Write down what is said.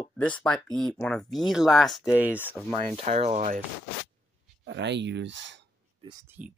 This might be one of the last days of my entire life that I use this TV.